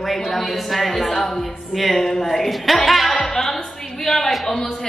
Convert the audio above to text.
Way, but I'm just saying, it's like, obvious. Yeah, like. And honestly, we are like almost.